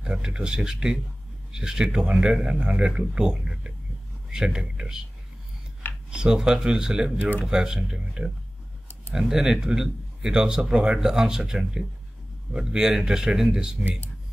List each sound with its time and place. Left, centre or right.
0.0 s speech: centre
6.0 s speech: centre